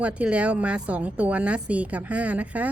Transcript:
วดที่แล้วมา 2 ตัวนะ 4 กับ 5 นะคะ